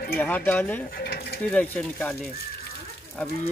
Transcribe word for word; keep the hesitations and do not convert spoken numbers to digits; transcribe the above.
यहाँ डाले, फिर ऐसे निकाले। अब ये।